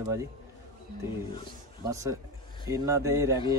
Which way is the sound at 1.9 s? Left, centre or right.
Centre.